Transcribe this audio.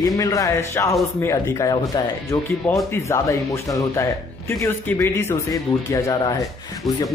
ये मिल रहा है। शाह हाउस में अधिक आया होता है जो कि बहुत ही ज्यादा इमोशनल होता है क्योंकि उसकी बेटी से उसे दूर किया जा रहा है। उसे अपनी।